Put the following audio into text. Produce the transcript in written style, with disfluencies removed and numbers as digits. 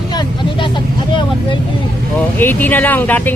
Yan, kanina sa ano yan, 120. Oh, 80 na lang, dating.